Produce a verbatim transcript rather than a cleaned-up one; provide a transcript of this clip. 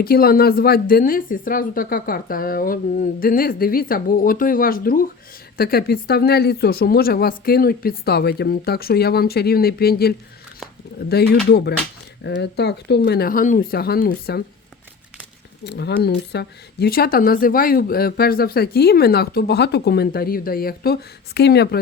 Хотіла назвати Денис, і сразу така карта. О, м, Денис, дивіться, бо отой ваш друг таке підставне лицо, що може вас кинуть, підставить. М, Так що я вам чарівний пендель даю добре. Е, Так, хто в мене? Гануся, Гануся. Гануся. Дівчата, називаю е, перш за все ті імена, хто багато коментарів дає, хто з ким я працюю.